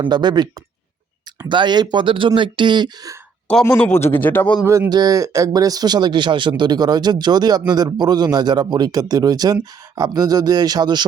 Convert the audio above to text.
ব্যাপী। তাই এই পদের জন্য একটি কমন উপযোগী, যেটা বলবেন যে একবারে স্পেশাল একটি সাজেশন তৈরি করা হয়েছে। যদি আপনাদের প্রয়োজন হয়, যারা পরীক্ষার্থী রয়েছেন, আপনি যদি এই সাজেশন।